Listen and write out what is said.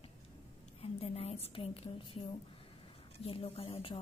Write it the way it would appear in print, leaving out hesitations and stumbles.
And then I sprinkled few yellow color drops.